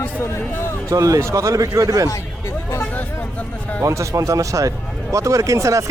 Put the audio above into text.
40। কত হলে বিক্রি করে দিবেন? 50, 55, 60। কত করে কিনছেন আজকে?